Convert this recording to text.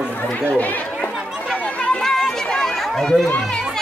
Jaripeo. Ok.